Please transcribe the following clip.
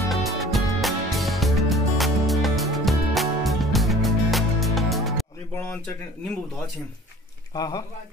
अपनी बणौन चटनी नींबू धो छिम। हाँ हाँ।